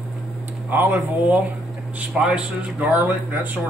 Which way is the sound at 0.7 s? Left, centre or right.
Right.